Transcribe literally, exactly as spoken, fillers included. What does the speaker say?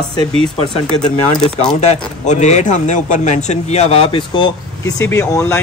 से बीस परसेंट के दरमियान डिस्काउंट है और रेट हमने ऊपर मेंशन किया। अब आप इसको किसी भी ऑनलाइन।